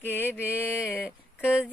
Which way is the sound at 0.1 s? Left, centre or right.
Left.